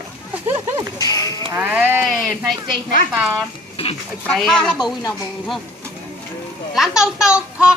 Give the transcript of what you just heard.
Ê, nai chi, nai ton. Kho là bùi nào bùi hả? Lăng tâu tâu kho.